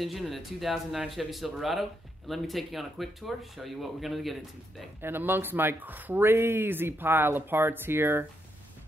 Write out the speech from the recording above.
Engine in a 2009 Chevy Silverado, and let me take you on a quick tour, show you what we're going to get into today. And amongst my crazy pile of parts here,